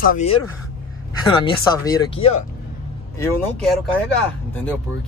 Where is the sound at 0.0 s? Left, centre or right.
Left.